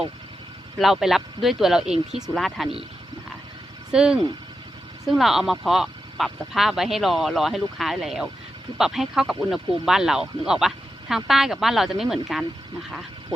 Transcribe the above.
เราไปรับด้วยตัวเราเองที่สุราษฎร์ธานีนะคะ ซึ่งเราเอามาเพาะปรับสภาพไว้ให้รอให้ลูกค้าแล้ว คือปรับให้เข้ากับอุณหภูมิบ้านเรานึกออกปะทางใต้กับบ้านเราจะไม่เหมือนกันนะคะ